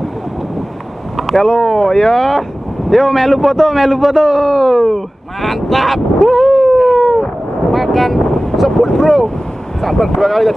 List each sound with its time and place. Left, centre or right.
1.1 s boat: centre
1.5 s speech: left
2.9 s speech: centre
7.7 s boat: centre
8.2 s vehicle: centre
8.5 s wind noise: centre
8.8 s vehicle: centre
9.8 s speech: centre